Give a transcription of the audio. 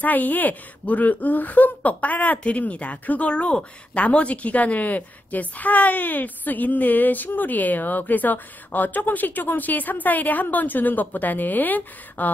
사이에 물을 흠뻑 빨아들입니다. 그걸로 나머지 기간을 이제 살 수 있는 식물이에요. 그래서 조금씩 조금씩 3, 4일에 한 번 주는 것보다는